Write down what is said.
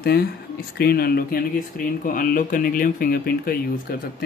हैं screen unlock, यानी कि स्क्रीन को अनलॉक करने के लिए हम फिंगरप्रिंट का यूज़ कर सकते हैं।